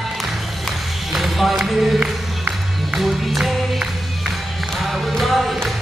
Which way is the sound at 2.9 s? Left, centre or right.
Centre.